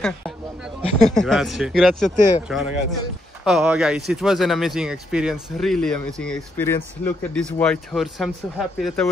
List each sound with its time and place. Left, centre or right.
0.9 s speech: centre